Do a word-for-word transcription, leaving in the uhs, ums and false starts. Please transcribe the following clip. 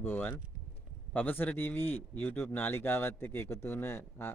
ආයුබෝවන්. පබසර T V YouTube නාලිකාවත් එක්ක එකතු වුණ.